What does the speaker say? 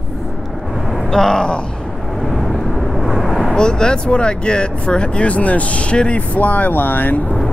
Oh. Well, that's what I get for using this shitty fly line.